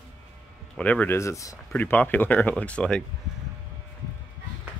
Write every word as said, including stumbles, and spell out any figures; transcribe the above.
Whatever it is, it's pretty popular, it looks like.